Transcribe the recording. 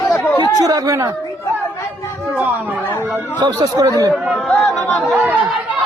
কিচ্ছু রাখবে না, সব শেষ করে দিলে।